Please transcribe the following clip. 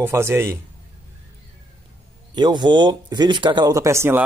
Vou fazer aí. Eu vou verificar aquela outra pecinha lá.